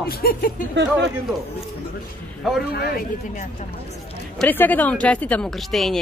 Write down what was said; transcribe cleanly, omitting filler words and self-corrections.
Pre svega da vam čestitamo krštenje.